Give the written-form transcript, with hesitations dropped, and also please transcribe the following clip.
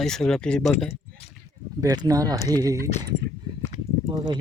हे सगळं आपल्याला बघाय भेटणार आहे. बघा.